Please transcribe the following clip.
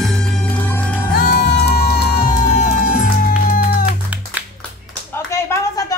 Ok, vamos a